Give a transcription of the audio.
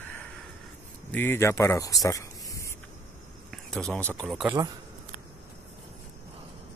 Y ya para ajustar. Entonces vamos a colocarla.